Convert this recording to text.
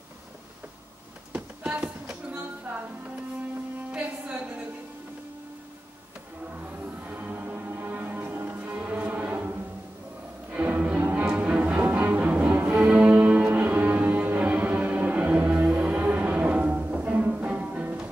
Passe ton chemin, femme. Personne ne t'écoute.